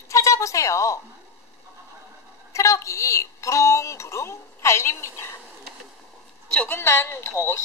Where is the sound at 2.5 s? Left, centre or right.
Left.